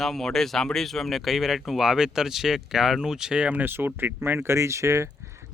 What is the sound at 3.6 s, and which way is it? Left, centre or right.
Speech, right.